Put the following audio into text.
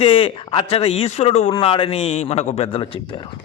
అచ్చట ఈశ్వరుడు ఉన్నాడని మనకు పెద్దలు చెప్పారు.